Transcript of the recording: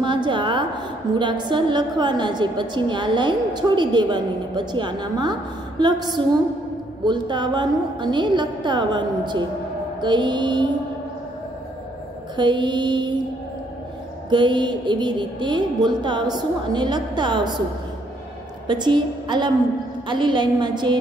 જ આ મૂળાક્ષર લખવાના છે. પછીની આ લાઈન છોડી દેવાની ને પછી આનામાં લખશું. બોલતા આવવાનું અને લખતા આવવાનું છે. કઈ, ખઈ, ગઈ એવી રીતે બોલતા આવશું અને લખતા આવશું. પછી આલી લાઈનમાં છે.